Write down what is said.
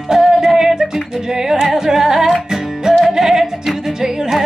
Dancing to the jailhouse rock. Dancing to the jailhouse.